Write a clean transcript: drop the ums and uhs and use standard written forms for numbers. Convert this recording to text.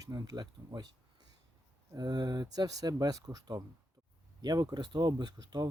Інтелектом. Ось. Це все безкоштовно. Я використовував безкоштовно.